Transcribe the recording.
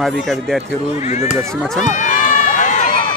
माविका विद्यार्थीहरू निलो जर्सीमा छन्।